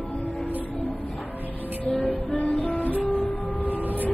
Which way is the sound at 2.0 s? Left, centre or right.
Left.